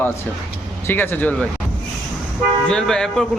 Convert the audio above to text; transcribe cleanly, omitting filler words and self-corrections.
আছে। ঠিক আছে জুয়েল ভাই। জুয়েল ভাই, এরপর কোন